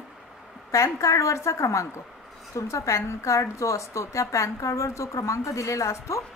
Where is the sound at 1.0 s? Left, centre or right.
Left.